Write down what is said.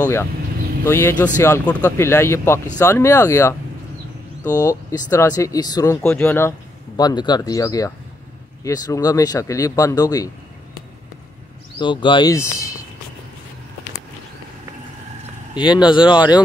हो गया। तो ये जो सियालकोट का किला है ये पाकिस्तान में आ गया। तो इस तरह से इस सुरंग को जो है ना बंद कर दिया गया, ये सुरंग हमेशा के लिए बंद हो गई। तो गाइस ये नज़र आ रहे।